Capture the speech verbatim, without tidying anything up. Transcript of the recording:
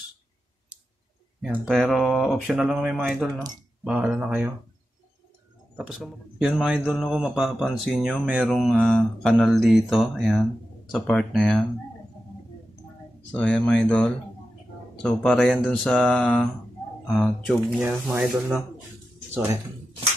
Yan, pero optional lang naman mga idol, no? Bahala na kayo. Tapos kung yun mga idol, no, kung mapapansin nyo, merong uh, kanal dito. Ayan, sa part na yan. So ayan mga idol. So para yan dun sa uh, tube niya mga idol, no? So ayan.